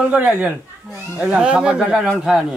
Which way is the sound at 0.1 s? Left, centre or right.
Centre.